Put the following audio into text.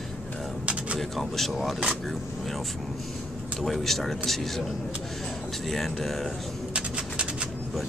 We accomplished a lot as a group, you know, from the way we started the season and to the end. But